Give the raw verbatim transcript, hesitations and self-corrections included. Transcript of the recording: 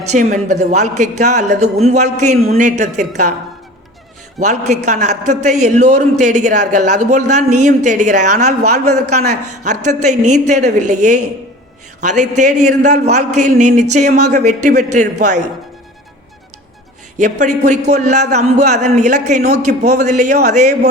லட்சியம் என்பது வாழ்க்கைக்கா அல்லது உன் வாழ்க்கையின் முன்னேற்றத்திற்கா? வாழ்க்கைக்கான அர்த்தத்தை எல்லோரும் தேடுகிறார்கள், அதுபோல்தான் நீயும் தேடுகிறாய். ஆனால் வாழ்வதற்கான அர்த்தத்தை நீ தேடவில்லையே. அதை தேடியிருந்தால் வாழ்க்கையில் நீ நிச்சயமாக வெற்றி பெற்றிருப்பாய். எப்படி குறிக்கோள் இல்லாத அம்பு அதன் இலக்கை நோக்கி போவதில்லையோ, அதே போல்.